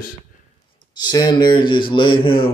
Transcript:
Sitting there and just let him.